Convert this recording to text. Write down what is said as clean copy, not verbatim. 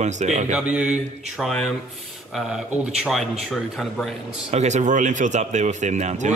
BMW, Triumph, all the tried and true kind of brands. Okay, so Royal Enfield's up there with them now.